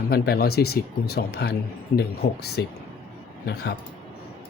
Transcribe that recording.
3840คูณ2160 นะครับ